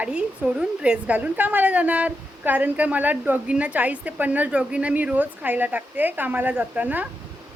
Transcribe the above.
साडी सोडून ड्रेस घालून कामाला जाणार, कारण का मला डॉगींना 40 ते 50 डॉगींना मी रोज खायला टाकते कामाला जाताना.